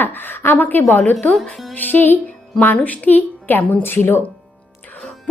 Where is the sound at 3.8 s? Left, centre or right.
Left.